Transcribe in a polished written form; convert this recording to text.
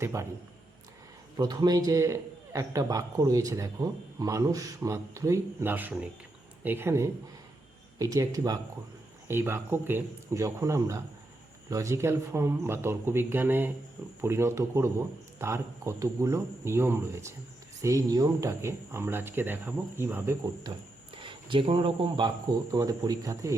পারি। প্রথমেই যে একটা বাক্য রয়েছে দেখো, মানুষ মাত্রই দার্শনিক। এখানে এটি একটি বাক্য। এই বাক্যকে যখন আমরা লজিক্যাল ফর্ম বা তর্কবিজ্ঞানে পরিণত করব, তার কতগুলো নিয়ম রয়েছে, সেই নিয়মটাকে আমরা আজকে দেখাবো কিভাবে করতে হয়। যে কোনো রকম বাক্য তোমাদের পরীক্ষাতে।